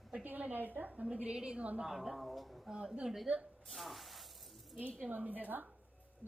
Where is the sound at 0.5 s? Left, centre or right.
Right.